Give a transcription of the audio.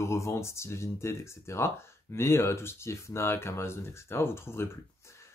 Revente style Vinted, etc. Mais tout ce qui est Fnac, Amazon, etc., vous trouverez plus.